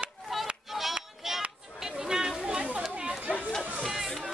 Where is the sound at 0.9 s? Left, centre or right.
Centre.